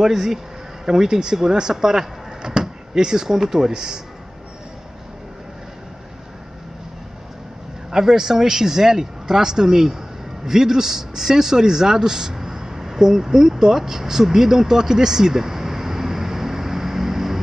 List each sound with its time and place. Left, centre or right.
0.0 s speech: centre
8.0 s speech: centre